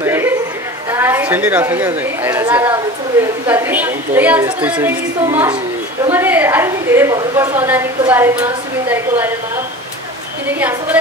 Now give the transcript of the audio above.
खेलिरहेको छ क्या अझै। आइरहेछ। यस्तै छ स्थिति। र मैले अलिकति धेरै भन्नुपर्छ नानीको बारेमा, सुबिन दाईको बारेमा, किनकि यहाँ सबैलाई।